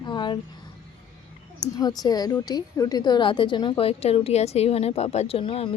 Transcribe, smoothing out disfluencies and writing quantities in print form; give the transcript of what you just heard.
আর হচ্ছে রুটি। রুটি তো রাতের জন্য কয়েকটা রুটি আছে ইভানের পাপার জন্য। আমি।